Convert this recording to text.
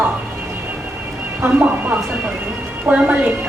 เพราะหมอบอกเสมอว่ามะเร็ง